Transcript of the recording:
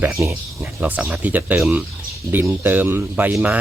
แบบนี้นะเราสามารถที่จะเติมดินเติมใบไม้